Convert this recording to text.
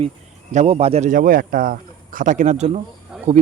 যাব বাজারে, যাব একটা খাতা কেনার জন্য। খুবই।